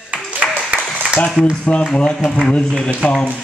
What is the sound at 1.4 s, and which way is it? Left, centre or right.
Speech, centre.